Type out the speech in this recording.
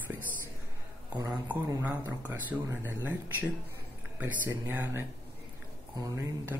Fes, con ancora un'altra occasione del Lecce per segnare con.